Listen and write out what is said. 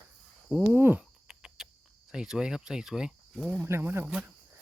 โอ้ ใส่สวยครับใส่สวยโอ้มาแล้วมาแล้วมาแล้ว